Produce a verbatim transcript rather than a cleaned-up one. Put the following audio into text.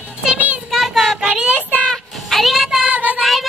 清水高校こりでした。ありがとうございま